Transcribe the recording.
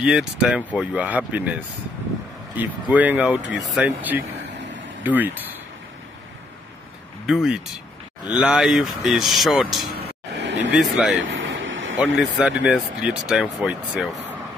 Create time for your happiness. If going out with side chick, do it. Do it. Life is short. In this life, only sadness creates time for itself.